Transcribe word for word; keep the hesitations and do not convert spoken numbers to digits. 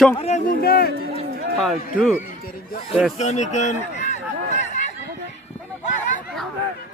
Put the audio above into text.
Faltu. Yes.